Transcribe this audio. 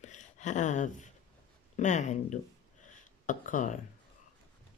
Have، ما عنده، a car.